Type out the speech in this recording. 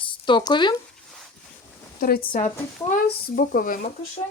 Стокові. 30-й пояс з боковими кишенями.